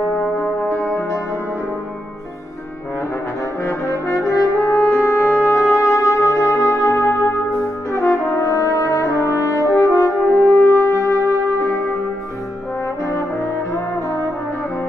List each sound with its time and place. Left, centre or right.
0.4 s music: left
3.6 s brass instrument: left
4.6 s music: left
7.9 s brass instrument: left
9.8 s french horn: left